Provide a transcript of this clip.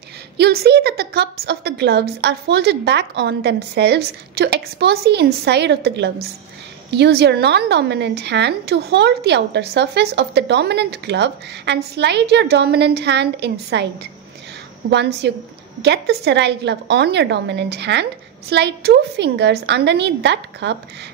You'll see that the cups of the gloves are folded back on themselves to expose the inside of the gloves. Use your non-dominant hand to hold the outer surface of the dominant glove and slide your dominant hand inside. Once you get the sterile glove on your dominant hand, slide two fingers underneath that cup.